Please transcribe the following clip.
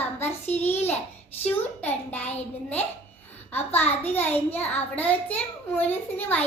ബമ്പർശ്ശേരിയില് shoot ഉണ്ടായിരുന്നേ. അപ്പൊ അത് കഴിഞ്ഞ് അവിടെ വെച്ച് മോനൂസിന്.